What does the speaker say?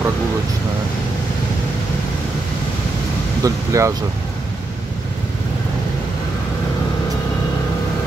Прогулочная вдоль пляжа.